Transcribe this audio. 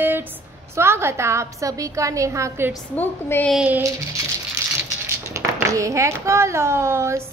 स्वागत है आप सभी का नेहा किड्स बुक में। ये है कलर्स।